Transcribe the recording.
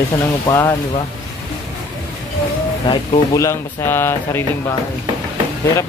Isa ng upahan, di ba? Kahit kubo lang, basta sariling bahay. Hirap.